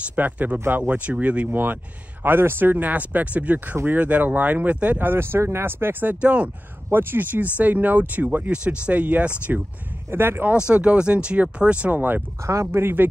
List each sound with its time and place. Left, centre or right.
0.1 s speech: right
1.5 s speech: right
3.7 s speech: right
4.0 s speech: right
6.2 s speech: centre
6.9 s speech: right
10.1 s speech: right
10.7 s speech: centre
12.4 s speech: right
12.8 s speech: right